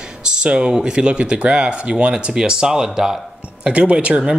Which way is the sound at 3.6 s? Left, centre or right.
Right.